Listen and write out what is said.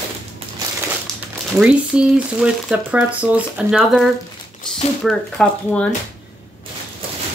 Reese's with the pretzels, another super cup one.